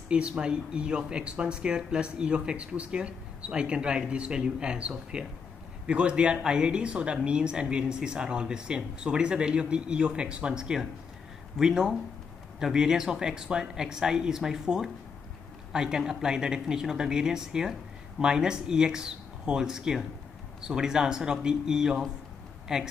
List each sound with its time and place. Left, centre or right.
0.1 s speech: centre